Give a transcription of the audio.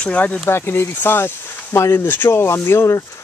I did back in '85. My name is Joel. I'm the owner.